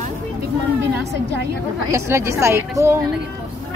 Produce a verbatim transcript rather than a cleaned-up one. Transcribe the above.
Hindi ko man binasa dyan. Kasla di Saikong.